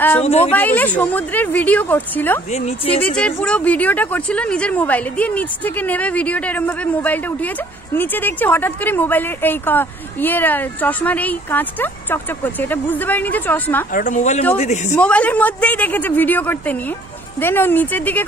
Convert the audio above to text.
মোবাইলে সমুদ্রের ভিডিও করছিল, সি বিচের পুরো ভিডিওটা করছিল নিজের মোবাইলে, দিয়ে নিচ থেকে নেমে ভিডিওটা এরকম ভাবে মোবাইলটা উঠিয়েছে, নিচে দেখছি হঠাৎ করে মোবাইলের এই ইয়ের চশমার এই কাঁচটা চকচক করছে, এটা বুঝতে পারিনি যে চশমা, আর ওটা মোবাইলের মধ্যেই দেখেছে, মোবাইলের মধ্যেই দেখেছে ভিডিও করতে নিয়ে। দেন ও নিচের দিকে।